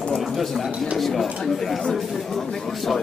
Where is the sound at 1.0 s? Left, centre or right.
Centre.